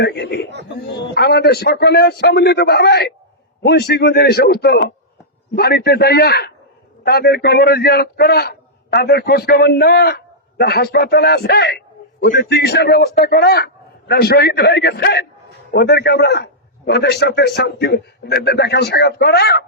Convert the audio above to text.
গেলি। আমাদের সকলের সম্মিলিত ভাবে মুন্সিগঞ্জের এই সমস্ত বাড়িতে যাইয়া তাদের কবরে জিয়ারত করা, তাদের খোঁজ খবর নেওয়া, যারা হাসপাতালে আছে ওদের চিকিৎসার ব্যবস্থা করা, যারা শহীদ হয়ে গেছেন ওদেরকে আমরা ওদের সাথে শান্তি দেখা সাক্ষাৎ করা।